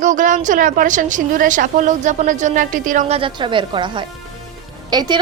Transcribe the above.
গোগরা অঞ্চলের অপারেশন সিন্দুরের সাফল্য উদযাপনের জন্য একটি তিরঙ্গা যাত্রা বের করা হয়। এই।